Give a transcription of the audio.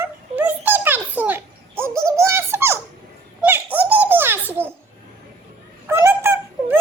বুঝতেই পারছি না, এদিক দিয়ে আসবে না এদিক দিয়ে আসবে, কোনো তো।